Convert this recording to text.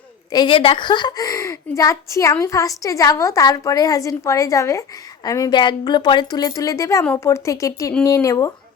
এই যে দেখো যাচ্ছি, আমি ফার্স্টে যাব, তারপরে হাজবেন্ড পরে যাবে। আর আমি ব্যাগগুলো পরে তুলে তুলে দেবে, আমি ওপর থেকে নিয়ে নেব।